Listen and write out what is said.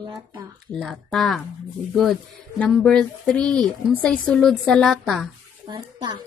Lata. Lata. Very good. Number 3, unsay sulod sa lata? Kwarta.